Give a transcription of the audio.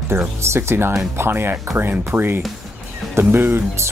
Their 69 Pontiac Grand Prix. The mood.